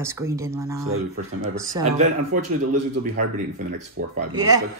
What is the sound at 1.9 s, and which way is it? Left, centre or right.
Speech, right.